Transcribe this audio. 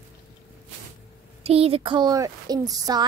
See the color inside.